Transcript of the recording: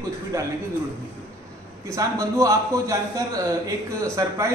कुछ भी डालने की जरूरत नहीं है। किसान बंधुओं, आपको जानकर एक सरप्राइज।